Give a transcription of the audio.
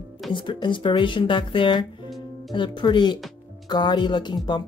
inspiration back there. Has a pretty gaudy looking bumper.